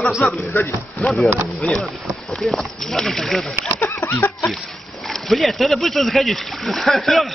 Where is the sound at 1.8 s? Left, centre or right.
Centre.